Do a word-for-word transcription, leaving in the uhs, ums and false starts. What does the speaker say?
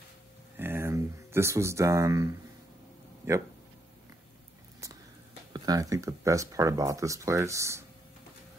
And this was done, yep. But then I think the best part about this place